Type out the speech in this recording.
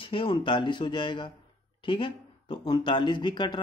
6 39 हो जाएगा, ठीक है। तो 39 भी कट रहा।